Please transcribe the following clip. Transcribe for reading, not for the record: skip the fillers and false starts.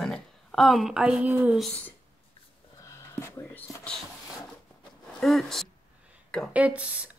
I use, where is it? It's Go. It's